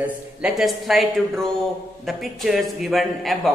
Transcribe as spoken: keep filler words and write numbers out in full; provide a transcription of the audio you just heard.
Let us try to draw the pictures given above.